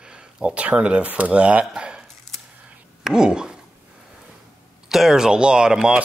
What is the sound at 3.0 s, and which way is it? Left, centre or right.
Speech, centre.